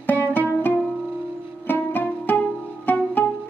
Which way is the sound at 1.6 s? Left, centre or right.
Left.